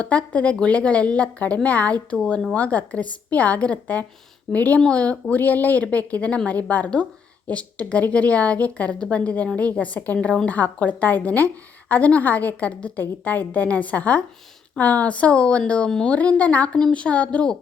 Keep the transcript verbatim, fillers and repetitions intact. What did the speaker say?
ಗೊತ್ತಾಗ್ತದೆ ಗುಳ್ಳೆಗಳೆಲ್ಲ ಕಡಿಮೆ ಆಯಿತು ಅನ್ನುವಾಗ ಕ್ರಿಸ್ಪಿ ಆಗಿರುತ್ತೆ. ಮೀಡಿಯಮ್ ಉರಿಯಲ್ಲೇ ಇರಬೇಕು, ಇದನ್ನು ಮರಿಬಾರ್ದು. ಎಷ್ಟು ಗರಿ ಗರಿಯಾಗಿ ಕರೆದು ಬಂದಿದೆ ನೋಡಿ. ಈಗ ಸೆಕೆಂಡ್ ರೌಂಡ್ ಹಾಕ್ಕೊಳ್ತಾ ಇದ್ದೇನೆ, ಅದನ್ನು ಹಾಗೆ ಕರೆದು ತೆಗಿತಾ ಇದ್ದೇನೆ ಸಹ. ಸೊ ಒಂದು ಮೂರರಿಂದ ನಾಲ್ಕು ನಿಮಿಷ ಆದರೂ.